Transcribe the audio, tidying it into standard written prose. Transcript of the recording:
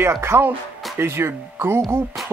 The account is your Google.